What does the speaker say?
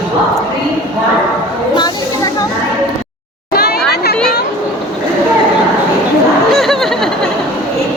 মাদেরকে দেখাও। আন্টি।